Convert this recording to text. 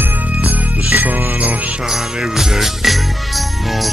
The sun don't shine every day. You know what I'm